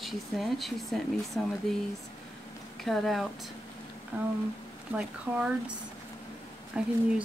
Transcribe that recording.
She sent me some of these cut out like cards I can use.